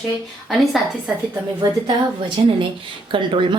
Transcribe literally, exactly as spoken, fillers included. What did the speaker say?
અને સાથે સાથે તમે વધતા વજનને કંટ્રોલમાં.